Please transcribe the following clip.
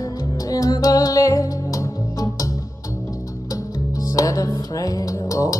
In Berlin, said a frail old.